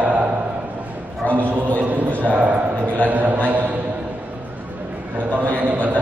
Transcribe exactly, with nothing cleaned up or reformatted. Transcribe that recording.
Rambu Solo itu bisa lebih lancar lagi, terutama yang di.